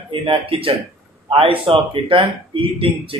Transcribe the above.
In a kitchen. I saw kitten eating chicken.